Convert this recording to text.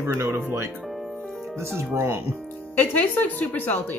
Note of like, this is wrong. It tastes like super salty.